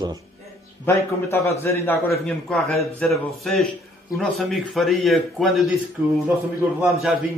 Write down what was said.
Bem, como eu estava a dizer, ainda agora vinha no carro a dizer a vocês, o nosso amigo Faria, quando eu disse que o nosso amigo Orlando já vinha.